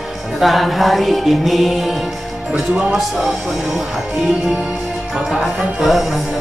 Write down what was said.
Tentang hari ini, berjuanglah sepenuh hati, kau tak akan pernah.